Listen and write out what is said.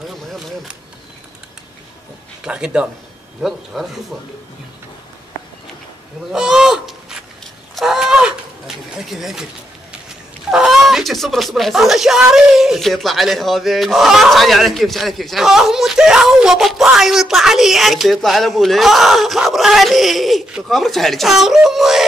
يلا يلا يلا. اطلع قدامي. يلا تعال شوفه. يلا يلا. كيف كيف كيف. ليش صبر صبر. هذا شعري. هسه يطلع عليه هذا. على كيف على كيف على كيف. مو انت يا هو باباي ويطلع عليك. هسه يطلع على أبوه ليش؟ خبر أهلي. خبرك أهلك. خبر أمي.